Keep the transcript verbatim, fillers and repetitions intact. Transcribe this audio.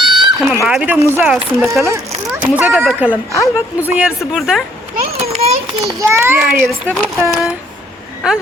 Tamam, abi de muzu alsın bakalım. Muza da bakalım. Al bak, muzun yarısı burada. Benim. Diğer yarısı da burada. Al.